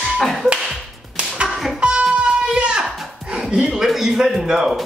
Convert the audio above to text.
Yeah! He literally said no.